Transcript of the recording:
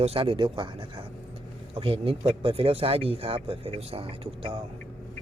ยวซ้ายหรือเลี้ยวขวานะครับ โอเคนี่เปิดไฟเลี้ยวซ้ายดีครับ เปิดไฟเลี้ยวซ้ายถูกต้อง